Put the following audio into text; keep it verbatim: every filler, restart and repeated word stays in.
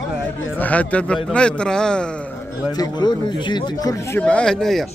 هذا من قنيطرة تيكون ويجي كل جمعة هنايا.